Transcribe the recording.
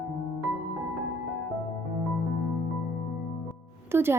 তো।